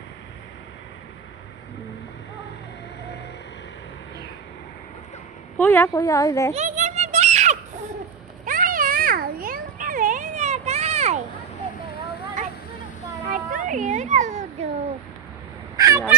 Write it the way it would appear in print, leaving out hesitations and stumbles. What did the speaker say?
Kuya, kuya, おいで。